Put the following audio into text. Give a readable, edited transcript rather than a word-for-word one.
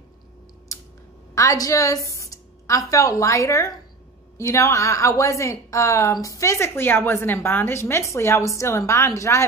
I felt lighter. You know, I wasn't, physically, I wasn't in bondage. Mentally, I was still in bondage. I had